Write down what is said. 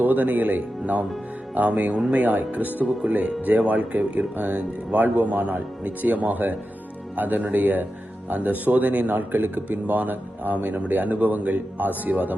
சோதனைகளை நாம் உண்மையாய் கிறிஸ்துவுக்குள்ளே ஜெய வாழ்க்கை வாழ்வோமானால் நிச்சயமாக அதனுடைய அந்த சோதனை நாட்களுக்கு பின்பான நம்முடைய அனுபவங்கள் ஆசீர்வாதம்.